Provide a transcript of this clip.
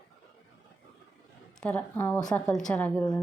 ಥರ ಹೊಸ ಕಲ್ಚರ್ ಆಗಿರೋದ್ರಿಂದ.